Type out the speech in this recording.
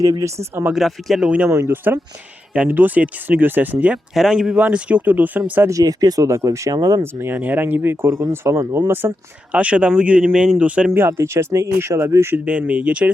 Girebilirsiniz ama grafiklerle oynamayın dostlarım. Yani dosya etkisini göstersin diye. Herhangi bir ban riski yoktur dostlarım. Sadece FPS odaklı bir şey, anladınız mı? Yani herhangi bir korkunuz falan olmasın. Aşağıdan videoyu beğenin dostlarım. Bir hafta içerisinde inşallah 500 beğenmeyi geçeriz.